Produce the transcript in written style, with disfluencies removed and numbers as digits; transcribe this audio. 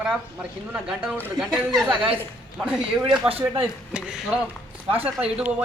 మరి కింద ఉన్న గంట ఉంటుంది, గంట ఎందుకు తెలుసా గాయ్స్? మనం ఏ వీడియో ఫస్ట్ పెట్టినా మీకు ఫాస్ట్ వస్తా యూట్యూబ్.